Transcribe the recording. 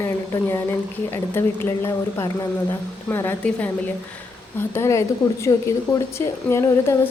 കേട്ടോ. എനിക്ക് അടുത്ത വീട്ടിലുള്ള ഒരു പറഞ്ഞു തന്നതാണ്, മറാത്തി ഫാമിലി. അതാണ് ഇത് കുടിച്ച് നോക്കി. ഇത് കുടിച്ച് ഞാൻ ഒരു ദിവസം.